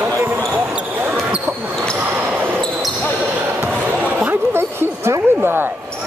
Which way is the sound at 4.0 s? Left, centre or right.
Right.